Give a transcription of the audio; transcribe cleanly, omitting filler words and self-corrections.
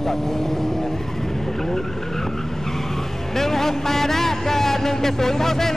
168นะ170เข้าเส้น